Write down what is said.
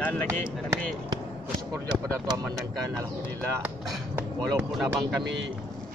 Dan lagi kami bersyukur juga pada Tuhan memandangkan, alhamdulillah, walaupun abang kami.